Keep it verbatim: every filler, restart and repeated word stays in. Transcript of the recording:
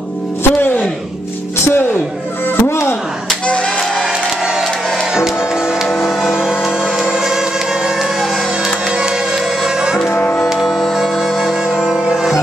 Three, two, one.